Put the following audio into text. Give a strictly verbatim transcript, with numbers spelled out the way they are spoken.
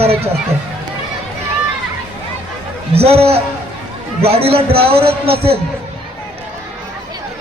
करायचे असतात. जर गाडीला ड्रायव्हरच नसेल.